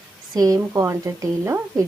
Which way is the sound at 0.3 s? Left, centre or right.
Right.